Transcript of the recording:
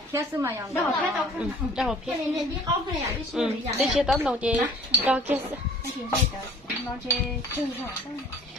Phiết sư mà dòng đó. Đâu phiết. Ừ, đây sẽ tóm đầu chị cho kia. Nó chơi.